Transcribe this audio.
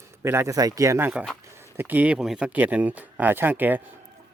เวลาจะใส่เกียร์นั่งก็ตะกี้ผมเห็นสังเกตเห็นช่างแก